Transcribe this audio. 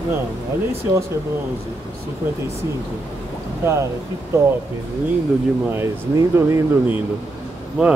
Não, olha esse Oscar Bronze 55. Cara, que top. Lindo demais. Lindo, lindo, lindo. Mano.